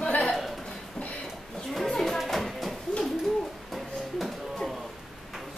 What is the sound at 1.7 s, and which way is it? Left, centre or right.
Children playing, centre.